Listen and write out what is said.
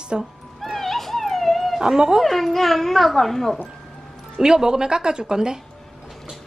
있어. 안 먹어? 아니, 안 먹어, 안 먹어. 이거 먹으면 깎아줄 건데.